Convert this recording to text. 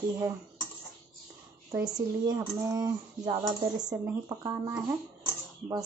है। तो इसीलिए हमें ज़्यादा देर इसे नहीं पकाना है, बस।